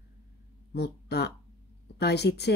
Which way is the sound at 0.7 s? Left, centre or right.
Left.